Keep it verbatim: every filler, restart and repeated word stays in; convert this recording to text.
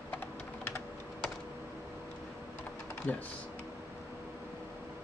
Yes.